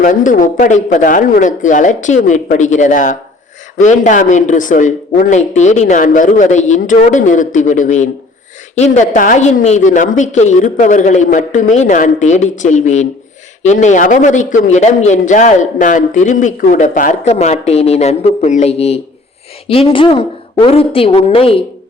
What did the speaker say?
வந்து ஒப்படைப்பதால் உனக்கு அலட்சியம் ஏற்படுகிறதா? வேண்டாம் என்று சொல். உன்னை தேடி நான் வருவதை இன்றோடு நிறுத்தி விடுவேன். இந்த தாயின் மீது நம்பிக்கை இருப்பவர்களை மட்டுமே நான் தேடிச் செல்வேன். என்னை அவமதிக்கும் இடம் என்றால் நான் திரும்பிக் கூட பார்க்க மாட்டேன். என் அன்பு பிள்ளையே, இன்றும் ஒருத்தி உன்னை